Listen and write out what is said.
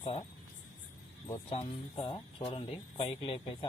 బొచ్చ అంతా చూడండి పైకి లేపైతే.